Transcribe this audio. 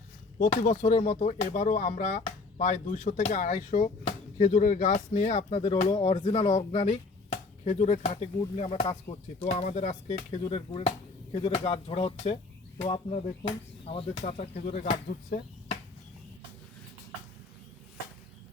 প্রতি বছরের মতো এবারও আমরা প্রায় 200 থেকে 250 খেজুরের গাছ নিয়ে আপনাদের হলো অরিজিনাল অর্গানিক খেজুরের খাঁটি গুড় নিয়ে আমরা কাজ করছি। তো আমাদের আজকে খেজুরের গাছ ঝোড়া হচ্ছে। তো আপনারা দেখুন আমাদের চাচা খেজুরের গাছ ঝুড়ছে।